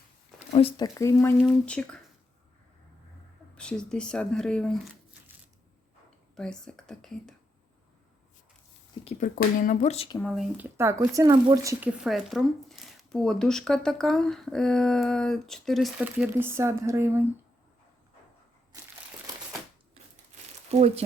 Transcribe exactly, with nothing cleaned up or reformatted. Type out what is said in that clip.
Ось такий манюнчик. шістдесят гривень. Песик такий. Так. Такі прикольні наборчики маленькі. Так, оці наборчики фетром. Подушка така, чотириста п'ятдесят гривень. Потім